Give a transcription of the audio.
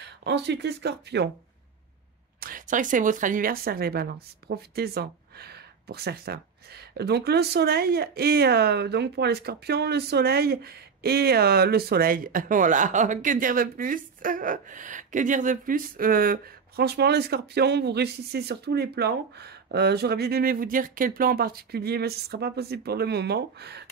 Ensuite, les scorpions. C'est vrai que c'est votre anniversaire, les balances. Profitez-en, pour certains. Donc, le soleil et donc pour les scorpions, le soleil et le soleil. Voilà. Que dire de plus? Que dire de plus? Franchement, les scorpions, vous réussissez sur tous les plans. J'aurais bien aimé vous dire quel plan en particulier, mais ce ne sera pas possible pour le moment.